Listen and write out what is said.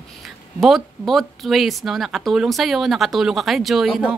Both ways, no? Nakatulong sa'yo, nakatulong ka kay Joy, no?